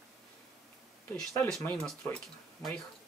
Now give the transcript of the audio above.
То есть считались мои настройки моих.